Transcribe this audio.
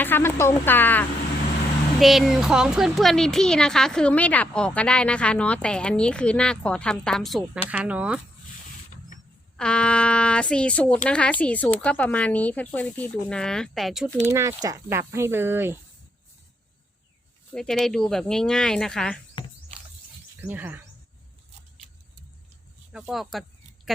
นะคะ มันตรงกับ เด่นของเพื่อนเพื่อนพี่ๆนะคะ คือไม่ดับออกก็ได้นะคะเนาะแต่อันนี้คือหน้าขอทำตามสูตรนะคะเนาะ สี่สูตรนะคะสี่สูตรก็ประมาณนี้เพื่อนเพื่อนพี่ๆดูนะ แต่ชุดนี้น่าจะดับให้เลย เพื่อจะได้ดูแบบง่าย ๆนะคะ นี่ค่ะ แล้วก็กระ